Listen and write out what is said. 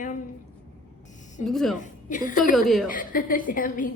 누구세요? 국적이 어디예요? 대한민국.